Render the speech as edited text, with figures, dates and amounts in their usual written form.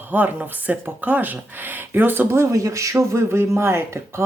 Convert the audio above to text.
Гарно все покаже. І особливо, якщо ви виймаєте.